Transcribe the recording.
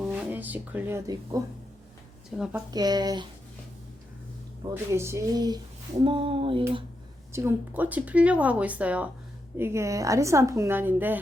NC 클리어도 있고, 제가 밖에 로드겟이, 어머, 이거 지금 꽃이 피려고 하고 있어요. 이게 아리산 풍란인데.